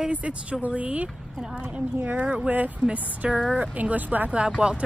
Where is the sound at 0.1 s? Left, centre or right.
Right.